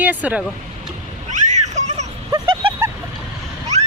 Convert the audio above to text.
చేస్తుర్రు?